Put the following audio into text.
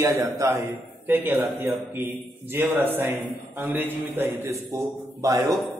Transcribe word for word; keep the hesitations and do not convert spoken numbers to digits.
जाता है, क्या कहलाती है आपकी जैव रसायन, अंग्रेजी में कहें तो इसको बायो।